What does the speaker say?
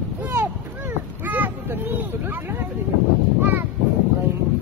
Pwede na punta dito sulod. Kailangan pa din.